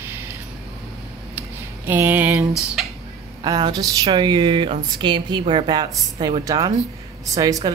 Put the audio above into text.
And I'll just show you on Scampie whereabouts they were done. So he's got